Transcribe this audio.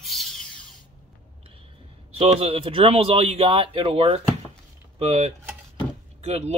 So if a Dremel's all you got, it'll work. But good Lord.